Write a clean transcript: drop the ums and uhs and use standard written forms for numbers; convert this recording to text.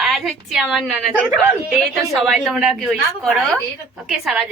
আজ হচ্ছে আমার ননদের বার্থডে, তো সবাই তোমরা ওকে উইশ করো। ওকে সারা।